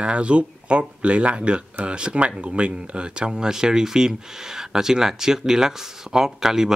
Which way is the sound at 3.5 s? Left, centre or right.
Right.